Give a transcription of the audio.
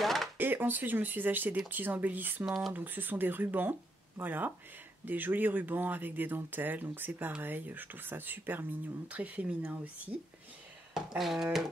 Et ensuite, je me suis acheté des petits embellissements. Donc ce sont des rubans, voilà. Des jolis rubans avec des dentelles. Donc c'est pareil, je trouve ça super mignon, très féminin aussi.